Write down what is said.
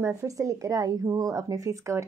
मैं फिर से लेकर आई हूँ अपने फेस कवर।